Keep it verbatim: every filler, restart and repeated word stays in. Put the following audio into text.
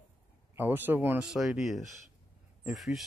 I also want to say this. If you